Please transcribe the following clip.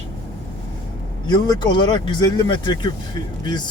Yıllık olarak 150 metreküp bir